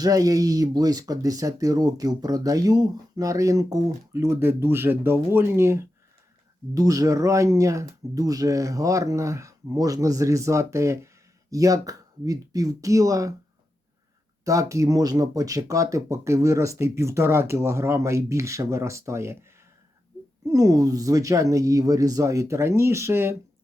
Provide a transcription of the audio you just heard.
Вже я її близько 10 років продаю на ринку. Люди дуже довольні, дуже рання, дуже гарна. Можна зрізати як від півкіла, так і можна почекати, поки виросте і 1,5 кілограма і більше виростає. Ну, звичайно, її вирізають раніше.